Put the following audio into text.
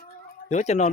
หรือว่าจะนอน